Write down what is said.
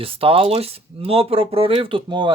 Дісталось. Но про прорив тут мова.